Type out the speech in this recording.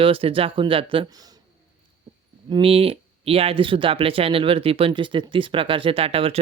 व्यवस्थित झाकून जातं. मी याआधीसुद्धा आपल्या चॅनलवरती 25 ते 30 प्रकारचे ताटावरचे.